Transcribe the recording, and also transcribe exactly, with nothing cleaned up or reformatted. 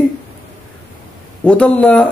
وظل.